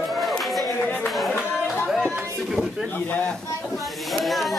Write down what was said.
Sekunder til.